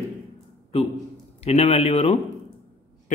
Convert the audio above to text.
2. என்ன வேல்யூ வரும்?